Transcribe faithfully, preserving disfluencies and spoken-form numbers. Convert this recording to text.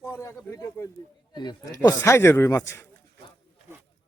ও সাইজের রুই মাছ।